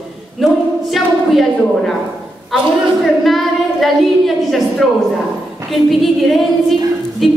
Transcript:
Noi siamo qui allora a voler fermare la linea disastrosa che il PD di Renzi, di